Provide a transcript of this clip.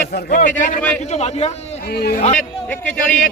41 रुपये, 41.